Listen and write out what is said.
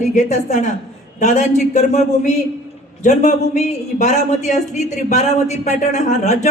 घेत असताना दादांची कर्मभूमी, जन्मभूमी ही बारामती असली तरी बारामती पॅटर्न हा राज्य.